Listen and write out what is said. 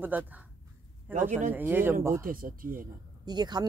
다 해놓으셨네. 얘 여기는 뒤에는 좀 봐. 못했어, 뒤에는. 이게 감.